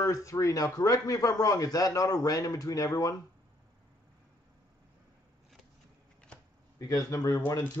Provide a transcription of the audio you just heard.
3. Now, correct me if I'm wrong. Is that not a random between everyone? Because number 1 and 2